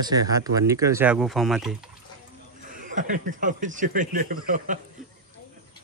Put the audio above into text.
છે હાથ વાર નીકળશે આ ગુફામાંથી.